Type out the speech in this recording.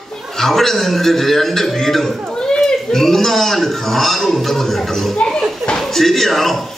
അവിടെ നിനക്ക് 2 വീടും 3-4 കാറും ഉണ്ടെന്ന് കേട്ടല്ലോ, ശരിയാണോ?